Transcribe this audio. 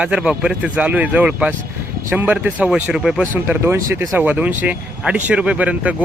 बाजारभाव परिस्थिती चालू आहे जवळपास 100 ते 125 रुपयेपासून तर 200 ते 225, 250 रुपयेपर्यंत.